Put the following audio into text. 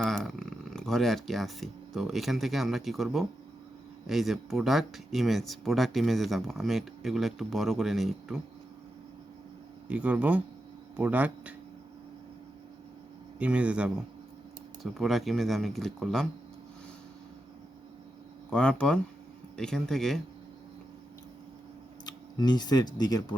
ঘরে আর কি আছি। তো এখান থেকে আমরা কি করব, এই যে product image, product ইমেজে যাব। আমি এগুলো একটু বড় করে নেই একটু। কি করব, প্রোডাক্ট ইমেজে যাব। তো প্রোডাক্ট ইমেজে আমি ক্লিক করলাম, করার পর এখান থেকে নিচের দিকের।